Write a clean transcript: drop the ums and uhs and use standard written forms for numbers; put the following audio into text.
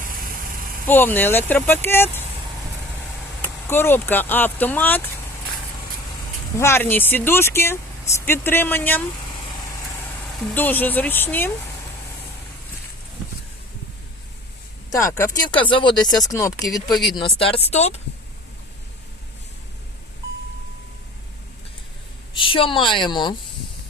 Повний електропакет, коробка автомат, гарні сідушки з підтриманням, дуже зручні. Так, автівка заводиться з кнопки, відповідно, старт-стоп. Що маємо?